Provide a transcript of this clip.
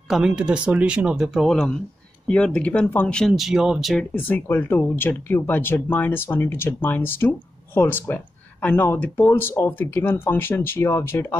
Coming to the solution of the problem, here the given function g of z is equal to z cube by z minus 1 into z minus 2 whole square. And now the poles of the given function g of z are